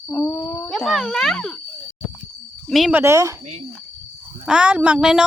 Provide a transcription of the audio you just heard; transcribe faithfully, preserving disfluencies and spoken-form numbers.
โอ้ตาย มีบ่เด้อ มาหมักน้